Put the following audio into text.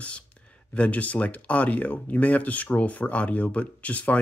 Then just select audio. You may have to scroll for audio, but just find